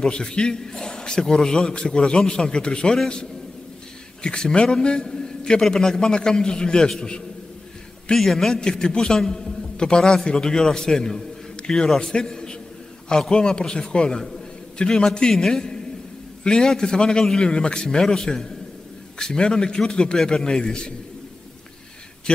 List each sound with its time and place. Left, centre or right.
0.0 s a man's voice: left
4.2 s a man's voice: left
8.2 s a man's voice: centre
8.5 s a man's voice: centre
12.0 s a man's voice: left